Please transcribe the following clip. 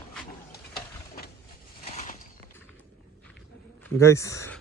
Guys.